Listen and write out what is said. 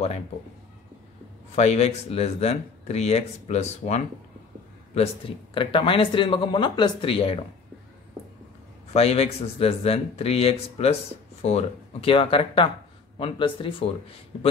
போகிறேன் இப்போது. 5x less than 3x plus 1 plus 3, கரெக்டாக? மைனஸ் 3 இந்த பக்கம் போனால் ப்ளஸ் 3 ஆகிடும். 5x is less than 3x plus 4, ஓகேவா? கரெக்டாக? 1 + 3 4. இப்போ.